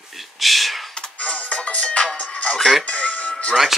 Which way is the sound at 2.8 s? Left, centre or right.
Left.